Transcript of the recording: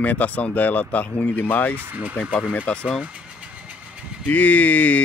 Pavimentação dela tá ruim demais, não tem pavimentação. E